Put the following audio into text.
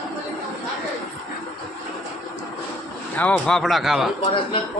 આવો ફાફડા ખાવા.